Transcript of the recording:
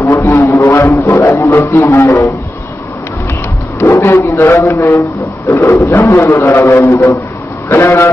موٽي وئي ڀڳوان ڏاڍي مستي هوندي آهي. اتي اچي دروازي ۾ هڪڙو جهنگ هيو دروازو ته ڪلياڻ.